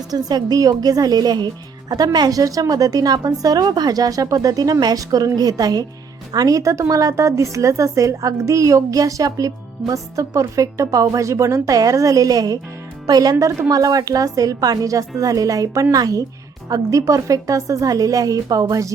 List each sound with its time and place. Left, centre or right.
0.1 s a woman's voice: right